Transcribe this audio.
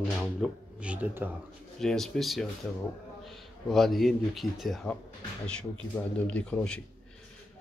لهم له جدد، جايين spécial تاعو، غاليين le kit تاعها. شوف كيف عندهم des crochets.